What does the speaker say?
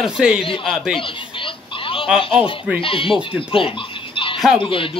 Save our babies. Our offspring is most important. How we going to do